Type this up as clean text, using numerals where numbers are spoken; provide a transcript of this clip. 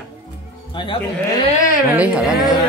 Dale, hija, dale.